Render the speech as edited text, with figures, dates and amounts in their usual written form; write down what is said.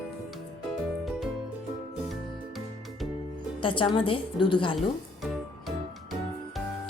त्याच्यामध्ये दूध घालू.